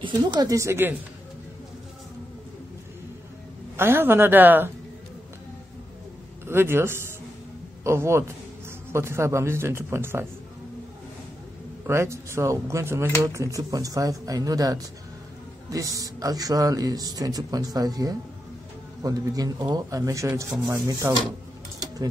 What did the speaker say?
If you look at this again, I have another radius of what? 45, but I'm using 22.5, right? So I'm going to measure 22.5. I know that this actual is 22.5 here from the beginning, or I measure it from my meter rule.